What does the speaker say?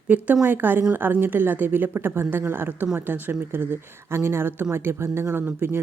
വ്യക്തമായ കാര്യങ്ങൾ അറിഞ്ഞിട്ടല്ലാതെ വിലപ്പെട്ട ബന്ധങ്ങൾ അറുത്തുമാറ്റാൻ ശ്രമിക്കരുത്. അങ്ങനെ അറുത്തുമാറ്റിയ ബന്ധങ്ങളൊന്നും പിന്നീട്.